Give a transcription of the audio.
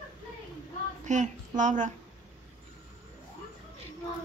Here, Laura.